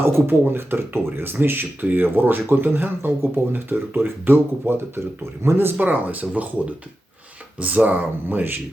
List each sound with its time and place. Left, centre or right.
0.0 s speech: right
5.8 s speech: right